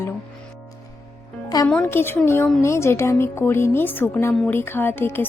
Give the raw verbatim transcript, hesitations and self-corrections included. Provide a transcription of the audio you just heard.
এমন কিছু নিয়ম নেই যেটা আমি করিনি। শুকনা মুড়ি খাওয়া থেকে।